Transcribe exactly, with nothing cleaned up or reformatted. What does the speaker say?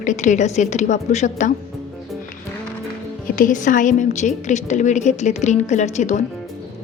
Thread असेल तरी वापरू शकता. इथे हे सहा एम एमचे क्रिस्टल बीड घेतलेत ग्रीन कलरचे दोन.